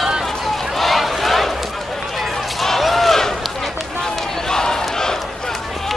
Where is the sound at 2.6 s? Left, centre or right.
Centre.